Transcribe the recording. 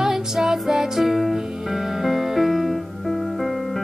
Gunshots that you hear.